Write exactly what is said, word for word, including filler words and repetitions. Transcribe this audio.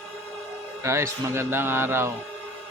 Guys, magandang araw.